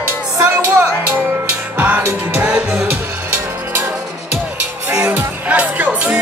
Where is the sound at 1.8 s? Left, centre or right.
Right.